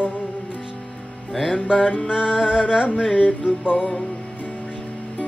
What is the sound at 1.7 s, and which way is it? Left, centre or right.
Music, left.